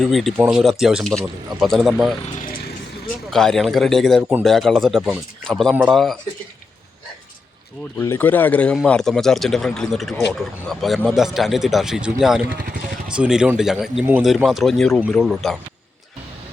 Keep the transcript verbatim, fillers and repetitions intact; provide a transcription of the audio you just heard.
വീട്ടിൽ പോകണമെന്നൊരു അത്യാവശ്യം പറഞ്ഞത്. അപ്പോൾ തന്നെ നമ്മ കാര്യങ്ങളൊക്കെ റെഡിയാക്കി കൊണ്ടുപോയാക്കാനുള്ള സെറ്റപ്പാണ്. അപ്പോൾ നമ്മുടെ പുള്ളിക്കൊരാഗ്രഹം മാർത്തോമ്മ ചർച്ചിന്റെ ഫ്രണ്ടിൽ നിന്നിട്ടൊരു ഫോട്ടോ എടുക്കുന്നത്. അപ്പോൾ നമ്മൾ ബസ് സ്റ്റാൻഡിൽ എത്തിയിട്ടാ. ഷിജും ഞാനും സുനിലും ഉണ്ട്. ഞങ്ങൾ ഇനി മൂന്നുപേര് മാത്രമേ ഇനി റൂമിലുള്ളൂ കേട്ടോ.